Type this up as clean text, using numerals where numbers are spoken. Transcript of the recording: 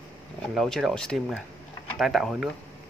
Nấu chế độ steam này, tái tạo hơi nước.